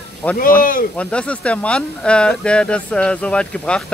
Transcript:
Und das ist der Mann, der das so weit gebracht